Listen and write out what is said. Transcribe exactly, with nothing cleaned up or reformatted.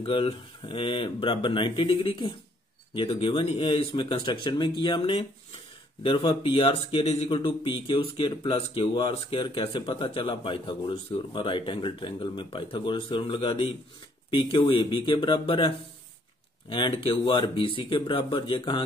बराबर ninety degree के। ये तो गिवन है, इसमें कंस्ट्रक्शन में किया हमने। Therefore P R square is equal to P Q square plus Q R square. कैसे पता चला? Pythagoras theorem, right angle triangle में पाइथागोरस थ्योरम लगा दी। P Q A B के बराबर है and Q R B C के बराबर। ये कहाँ?